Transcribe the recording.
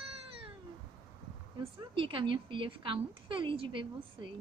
Eu sabia que a minha filha ia ficar muito feliz de ver vocês.